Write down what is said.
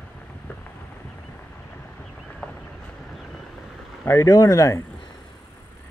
How you doing tonight?